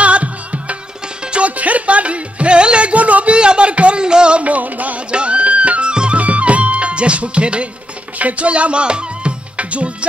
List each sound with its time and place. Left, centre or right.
0.0 s music: right
3.3 s music: right
5.1 s music: right